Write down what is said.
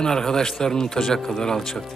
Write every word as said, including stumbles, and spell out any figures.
Arkadaşlarını unutacak kadar alçak.